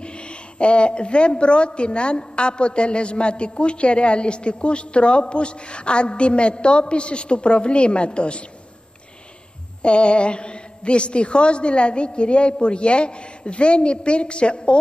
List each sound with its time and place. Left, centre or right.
0.0 s a woman's voice: left
9.8 s a woman's voice: left